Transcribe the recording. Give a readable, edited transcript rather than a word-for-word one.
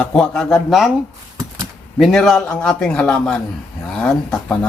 Nakuha kagad ng mineral ang ating halaman. Yan, takpan.